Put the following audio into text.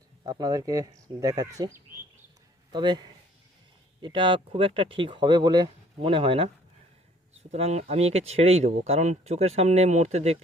আপনাদেরকে দেখাচ্ছি। তবে এটা খুব একটা ঠিক হবে বলে মনে হয় না, সুতরাং আমি একে ছেড়েই দেবো, কারণ চোখের সামনে মরতে।